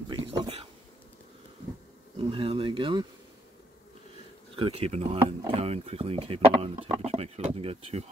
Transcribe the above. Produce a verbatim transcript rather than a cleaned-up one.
Bees look on how they're going. Just got to keep an eye on, go in quickly and keep an eye on the temperature, make sure it doesn't go too